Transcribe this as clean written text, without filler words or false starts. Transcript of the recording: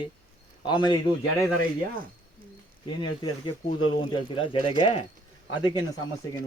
ಆಮೇಲೆ ಇದು ಜಡೆ ಥರ ಇದೆಯಾ? ಏನು ಹೇಳ್ತೀರಿ ಅದಕ್ಕೆ? ಕೂದಲು ಅಂತ ಹೇಳ್ತೀರಾ ಜಡೆಗೆ. ಅದಕ್ಕೆ ಸಮಸ್ಯೆಗೆ.